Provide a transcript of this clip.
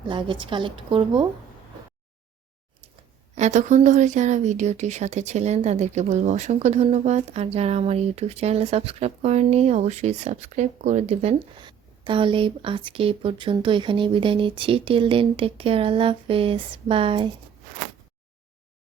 Luggage collect করব। এতক্ষণ ধরে যারা ভিডিওটির সাথে ছিলেন তাদেরকে বলবো অসংখ্য ধন্যবাদ। আর যারা আমার ইউটিউব চ্যানেলে সাবস্ক্রাইব করেননি অবশ্যই সাবস্ক্রাইব করে দিবেন। তাহলে আজকে এই পর্যন্ত এখানেই বিদায় নিচ্ছি। Till then take care, আল্লাহ হাফেজ, বাই।